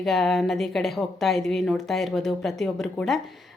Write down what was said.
ಈಗ ನದಿ ಕಡೆ ಹೋಗ್ತಾ ಇದ್ವಿ, ನೋಡ್ತಾ ಇರ್ಬೋದು ಪ್ರತಿಯೊಬ್ಬರು ಕೂಡ.